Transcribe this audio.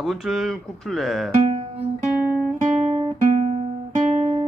4번 줄 9플랫.